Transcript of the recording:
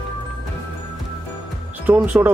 ஸ்டோன்ஸோட.